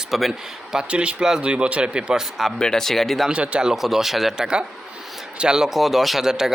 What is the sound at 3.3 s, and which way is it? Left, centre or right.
Speech, right.